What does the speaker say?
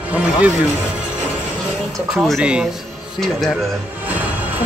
I'm gonna give you You need to call two of someone. these. See if that.